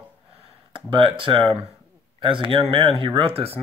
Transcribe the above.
But as a young man, he wrote this.